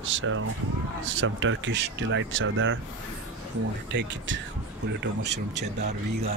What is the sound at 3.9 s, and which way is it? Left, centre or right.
Speech, right.